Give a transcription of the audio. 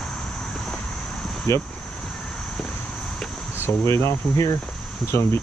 Yep. It's all the way down from here. It's gonna be